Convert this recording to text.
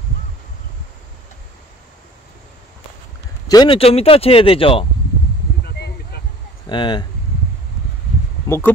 저희는 좀 이따 쳐야 되죠? 예. 뭐.